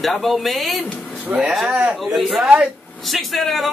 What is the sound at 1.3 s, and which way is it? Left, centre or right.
Speech, right.